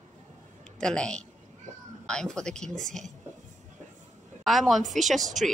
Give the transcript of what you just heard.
The lane. I'm for the King's Head. I'm on Fisherstreet.